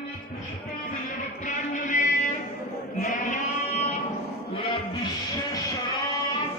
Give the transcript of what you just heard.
পুষ্প বিল্লপত্রাঞ্জলি নমঃ বিশ্বেশ্বর।